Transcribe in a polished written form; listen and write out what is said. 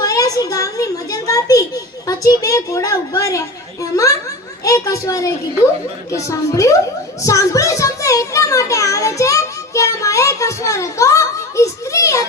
84 ગામની મજલ કાપી. પછી બે ઘોડા ઊભા રહ્યા. એમાં એક અસવારે કીધું કે સાંભળ્યું? સાંભળ્યું શબ્દ એટલા માટે આવે છે કે આમાં એક અસવાર હતો, સ્ત્રી.